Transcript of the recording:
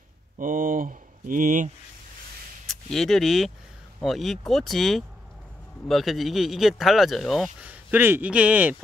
얘들이 이 꽃이 막 이게 달라져요. 그리고 이게.